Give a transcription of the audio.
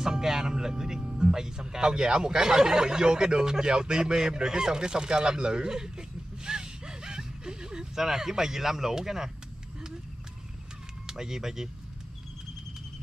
Song ca Năm Lữ đi. Bài gì song ca? Tao giả một cái tao chuẩn bị vô cái đường vào tim em rồi cái xong cái song ca Lam Lữ. Sao nè, kiếm bài gì Lam Lũ cái nè. Bài gì, bài gì?